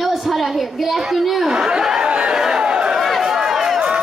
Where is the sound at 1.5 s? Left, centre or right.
Centre.